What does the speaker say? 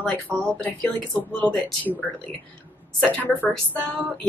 Like fall, but I feel like it's a little bit too early. September 1st though,